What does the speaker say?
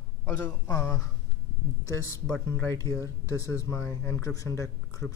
Also, this button right here, this is my encryption decryption.